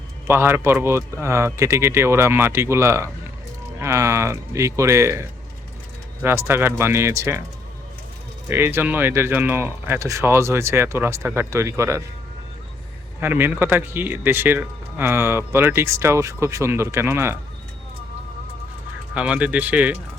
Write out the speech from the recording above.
পাহাড় পর্বত কেটে কেটে ওরা মাটিগুলা ই করে রাস্তাঘাট বানিয়েছে। এই জন্য এদের জন্য এত সহজ হয়েছে এত রাস্তাঘাট তৈরি করার। আর মেন কথা কি, দেশের পলিটিক্সটাও খুব সুন্দর, কেননা আমাদের দেশে।